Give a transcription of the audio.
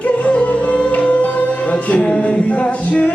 그렇지.